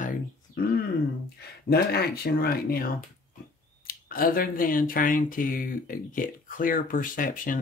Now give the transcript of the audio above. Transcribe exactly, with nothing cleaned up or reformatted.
Mm, no action right now, other than trying to get clear perception.